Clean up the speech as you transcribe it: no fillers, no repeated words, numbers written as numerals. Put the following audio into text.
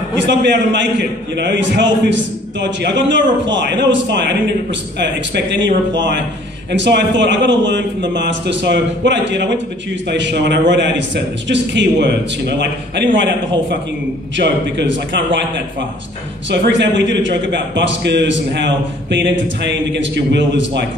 He's not gonna be able to make it, you know, his health is dodgy. I got no reply, and that was fine. I didn't expect any reply. And so I thought, I got to learn from the master. So what I did, I went to the Tuesday show and I wrote out his set list, just keywords, you know, like I didn't write out the whole fucking joke because I can't write that fast. So for example, he did a joke about buskers and how being entertained against your will is like